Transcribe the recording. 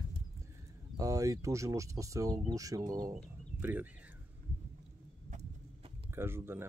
A i tužilaštvo se oglušilo prijavi. Kažu da ne.